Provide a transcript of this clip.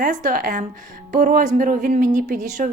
S до M. По розміру він мені підійшов.